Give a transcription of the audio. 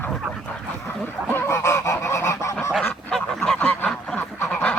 (no speech)